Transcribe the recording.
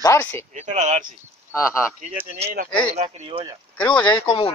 Darcy. Esta es la Darcy. Ajá. Aquí ya tenéis la criolla. Criolla es común.